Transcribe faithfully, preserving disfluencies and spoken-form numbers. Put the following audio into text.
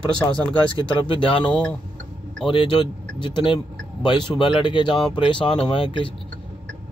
प्रशासन का इसकी तरफ भी ध्यान हो। और ये जो जितने भाई सुबह लड़के जहाँ परेशान हुए हैं कि।